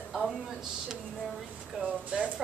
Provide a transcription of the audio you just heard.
Shinoriko. They're